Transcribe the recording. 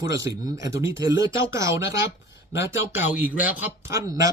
ผู้ตัดสินแอนโทนีเทเลอร์เจ้าเก่านะครับนะเจ้าเก่าอีกแล้วครับท่านนะ